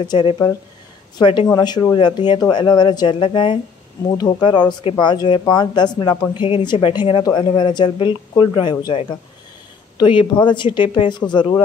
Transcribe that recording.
चेहरे पर स्वेटिंग होना शुरू हो जाती है तो aloe vera gel लगाएं मुंह धोकर, और उसके बाद जो है 5-10 मिनट आप पंखे के नीचे बैठेंगे ना तो aloe vera gel बिल्कुल ड्राई हो जाएगा। तो ये बहुत अच्छी टिप है, इसको ज़रूर।